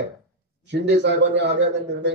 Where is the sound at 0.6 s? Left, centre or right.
Right.